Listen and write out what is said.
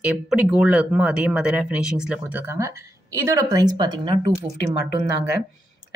எப்படி கோல்டில் இருக்குமோ அதே மாதிரியான ஃபினிஷிங்ஸில் கொடுத்துருக்காங்க. இதோட ப்ரைஸ் பார்த்தீங்கன்னா 250 மட்டும்தாங்க.